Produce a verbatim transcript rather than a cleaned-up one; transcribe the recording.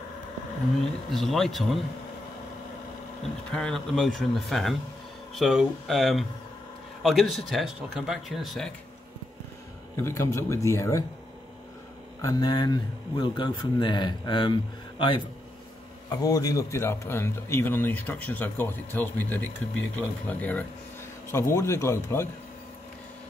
I mean, there's a light on, and it's powering up the motor and the fan. So um, I'll give this a test. I'll come back to you in a sec if it comes up with the error, and then we'll go from there. Um, I've I've already looked it up, and even on the instructions I've got, it tells me that it could be a glow plug error. So I've ordered a glow plug.